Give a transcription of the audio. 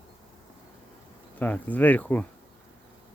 Так, зверху.